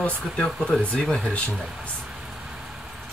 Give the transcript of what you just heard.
をすくっておくことで随分ヘルシーになります。